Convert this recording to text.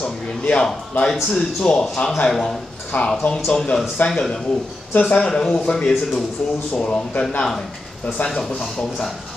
种原料来制作《航海王》卡通中的三个人物，这三个人物分别是鲁夫、索隆跟娜美的三种不同公仔。